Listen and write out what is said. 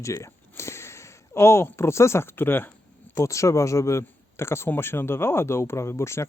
Dzieje. O procesach, które potrzeba, żeby taka słoma się nadawała do uprawy boczniaka,